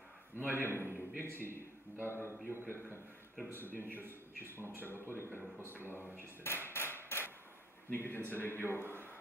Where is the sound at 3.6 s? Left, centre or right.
Right.